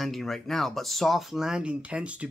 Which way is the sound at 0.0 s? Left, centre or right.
Centre.